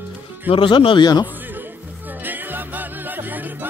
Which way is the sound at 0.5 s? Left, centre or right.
Left.